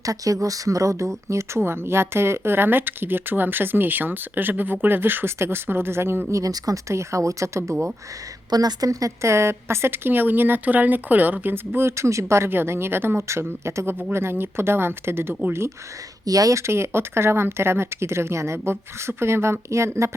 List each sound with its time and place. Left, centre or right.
0.0 s speech: right
6.3 s speech: right
8.4 s speech: right
16.2 s speech: right